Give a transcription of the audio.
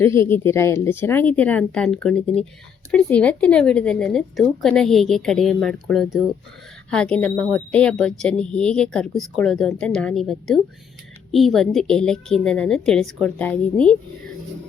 ಹೇಗಿದ್ದೀರಾ? ಎಲ್ಲರೂ ಚೆನ್ನಾಗಿದ್ದೀರಾ ಅಂತ ಅಂದ್ಕೊಂಡಿದ್ದೀನಿ. ಫ್ರೆಂಡ್ಸ್, ಇವತ್ತಿನ ವಿಡಿಯೋದಲ್ಲಿ ನಾನು ತೂಕನ ಹೇಗೆ ಕಡಿಮೆ ಮಾಡ್ಕೊಳ್ಳೋದು, ಹಾಗೆ ನಮ್ಮ ಹೊಟ್ಟೆಯ ಬೊಜ್ಜನ್ನು ಹೇಗೆ ಕರಗಿಸ್ಕೊಳ್ಳೋದು ಅಂತ ನಾನಿವತ್ತು ಈ ಒಂದು ಏಲಕ್ಕಿಯಿಂದ ನಾನು ತಿಳಿಸ್ಕೊಡ್ತಾ ಇದ್ದೀನಿ.